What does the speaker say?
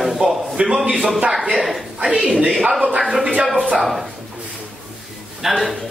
Bo wymogi są takie, a nie inne. I albo tak zrobić, albo wcale. No ale